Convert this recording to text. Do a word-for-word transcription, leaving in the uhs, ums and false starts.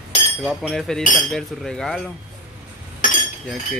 Se va a poner feliz al ver su regalo, ya que